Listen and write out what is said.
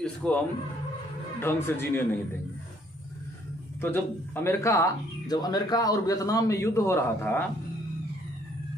इसको हम ढंग से जीने नहीं देंगे। तो जब अमेरिका और वियतनाम में युद्ध हो रहा था।